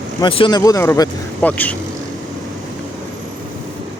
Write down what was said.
Ми все не будемо робити поки що.